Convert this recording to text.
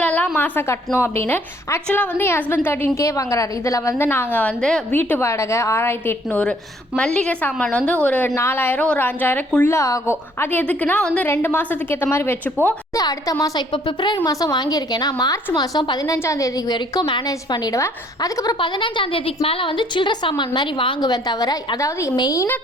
எல்லாம் மாதம் கட்டணும் அப்படின்னு. ஆக்சுவலாக வந்து என் ஹஸ்பண்ட் 13K வாங்குறாரு. இதில் வந்து நாங்கள் வந்து வீட்டு வாடகை 6800, மல்லிகை சாமான் வந்து ஒரு 4000 ஒரு 5000க்குள்ளே ஆகும். அது எதுக்குன்னா வந்து 2 மாதத்துக்கு ஏற்ற மாதிரி வச்சுப்போம். அடுத்த மாதம் இப்போ பிப்ரவரி மாதம் வாங்கியிருக்கேன்னா மார்ச் மாதம் 15ஆம் தேதி வரைக்கும் மேனேஜ் பண்ணிவிடுவேன். அதுக்கப்புறம் 15ஆம் தேதிக்கு மேலே வந்து சில்லறை சாமான் மாதிரி வாங்குவேன். தவிர அதாவது மெயினாக.